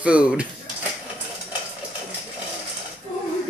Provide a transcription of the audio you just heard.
Food.